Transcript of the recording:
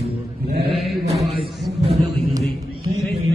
Today rides Nelly.